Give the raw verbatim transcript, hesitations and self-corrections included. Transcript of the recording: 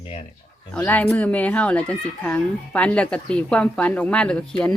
แม่นี่ เอาลายมือแม่เฮาแล้วจังสิขังฝันแล้วก็ตีความฝันออกมาแล้วก็เขียน